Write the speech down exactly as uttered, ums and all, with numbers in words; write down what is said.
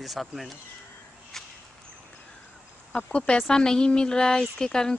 सात महीना। आपको पैसा नहीं मिल रहा है, इसके कारण।